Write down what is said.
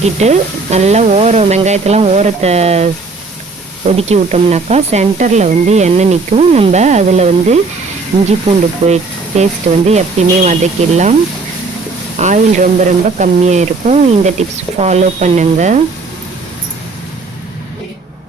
நல்லா ஓரம் வெங்காயத்தெல்லாம் ஓரத்தை ஒதுக்கி விட்டோம்னாக்கா சென்டரில் வந்து எண்ணெய் நிற்கும். நம்ம அதில் வந்து இஞ்சி பூண்டு போய் பேஸ்ட் வந்து எப்பயுமே வதக்கிடலாம். ஆயில் ரொம்ப ரொம்ப கம்மியாக இருக்கும். இந்த டிப்ஸ் ஃபாலோ பண்ணுங்கள்.